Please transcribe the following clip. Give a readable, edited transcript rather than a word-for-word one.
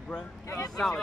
Bruh. Solid.